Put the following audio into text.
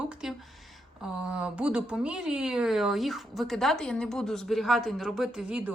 Буду по мірі їх викидати, я не буду зберігати і не робити відео.